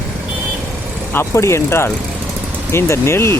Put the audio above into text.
அப்படி என்றால் இந்த நெல்